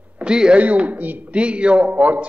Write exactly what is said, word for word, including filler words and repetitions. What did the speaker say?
Det er jo idéer og.